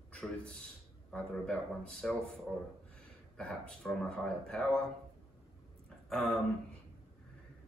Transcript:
Truths either about oneself or perhaps from a higher power.